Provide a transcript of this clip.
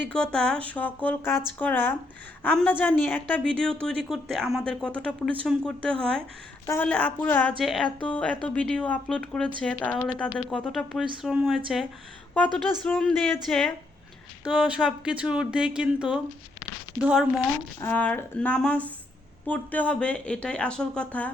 অভিজ্ঞতা, সকল কাজ করা। আমরা জানি একটা ভিডিও তৈরি করতে আমাদের কতটা পরিশ্রম করতে হয়। তাহলে আপুরা যে এত এত ভিডিও আপলোড করেছে, তাহলে তাদের কতটা পরিশ্রম হয়েছে, কতটা শ্রম দিয়েছে। তো সব কিছুর ঊর্ধ্বেই কিন্তু ধর্ম আর নামাজ পড়তে হবে, এটাই আসল কথা।